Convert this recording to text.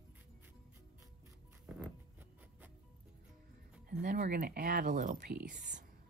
And then we're gonna add a little piece.